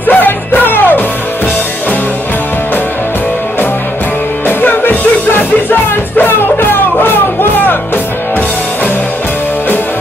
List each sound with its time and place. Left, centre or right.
0.0 s music: left
4.5 s music: left